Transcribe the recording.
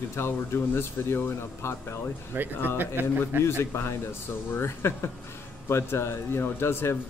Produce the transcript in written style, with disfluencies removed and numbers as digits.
You can tell we're doing this video in a pot belly, right? And with music behind us, so we're. But you know, it does have.